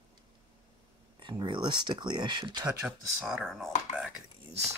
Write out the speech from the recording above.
And realistically, I should touch up the solder on all the back of these.